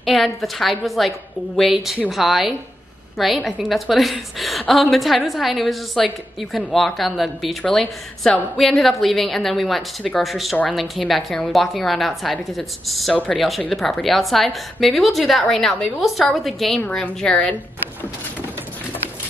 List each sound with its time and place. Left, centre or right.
0.0 s a woman's voice: centre
17.0 s speech: centre